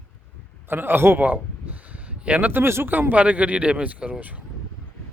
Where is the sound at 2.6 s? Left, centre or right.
Right.